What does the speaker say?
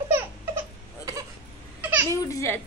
मैं उठ जाती।